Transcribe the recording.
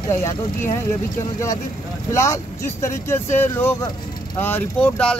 यादव जी हैं, ये भी चैनल चलाती। फिलहाल जिस तरीके से लोग रिपोर्ट डाल।